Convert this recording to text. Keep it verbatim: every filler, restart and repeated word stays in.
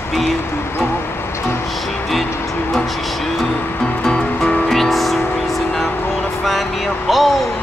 Be a good woman, she didn't do what she should. That's the reason I'm gonna find me a home.